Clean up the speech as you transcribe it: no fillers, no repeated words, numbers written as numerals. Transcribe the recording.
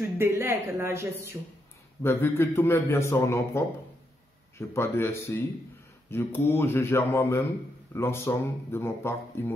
Délègues la gestion? Ben, vu que tous mes biens sont en nom propre, je n'ai pas de SCI, du coup, je gère moi-même l'ensemble de mon parc immobilier.